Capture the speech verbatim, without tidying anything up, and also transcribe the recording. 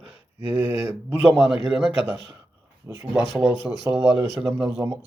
E, bu zamana gelene kadar Resulullah sallallahu aleyhi ve sellem'den zaman,